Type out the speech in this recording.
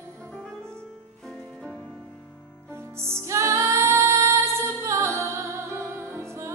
The skies above.